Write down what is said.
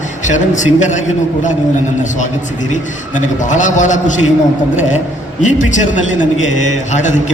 Sharan singer ಆಗಿಯೂ ಕೂಡ ನೀವು ನನ್ನನ್ನು ಸ್ವಾಗತಿಸಿದ್ದೀರಿ. ನನಗೆ ಬಹಳ ಬಹಳ ಖುಷಿ ಏನು ಅಂತಂದರೆ, ಈ ಪಿಕ್ಚರ್ನಲ್ಲಿ ನನಗೆ ಹಾಡೋದಕ್ಕೆ.